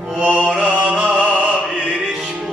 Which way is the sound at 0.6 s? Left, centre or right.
Right.